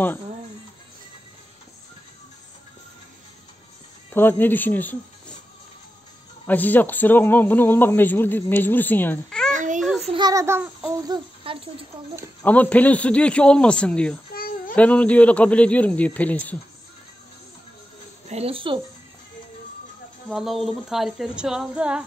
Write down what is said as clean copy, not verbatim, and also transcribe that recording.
Polat, ne düşünüyorsun? Acıyacak, kusura bakma ama bunu olmak mecbursun yani. Yani mecbursun, her adam oldu. Her çocuk oldu. Ama Pelinsu diyor ki olmasın diyor. Ben onu diyor öyle kabul ediyorum diyor Pelinsu. Pelin Su. Vallahi oğlumun tarifleri çoğaldı ha.